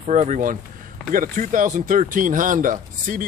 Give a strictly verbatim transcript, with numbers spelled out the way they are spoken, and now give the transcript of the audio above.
For everyone. We got a two thousand thirteen Honda C B.